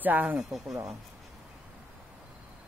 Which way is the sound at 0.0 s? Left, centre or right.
Right.